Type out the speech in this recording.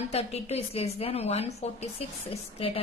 132 is less than 146 is greater.